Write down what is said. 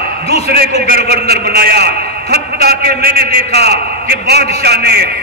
दूसरे को गवर्नर बनाया। हत्ता कि मैंने देखा कि बादशाह ने।